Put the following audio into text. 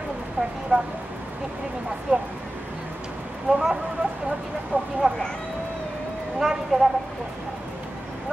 Administrativa, discriminación. Lo más duro es que no tienes con quién hablar. Nadie te da respuesta.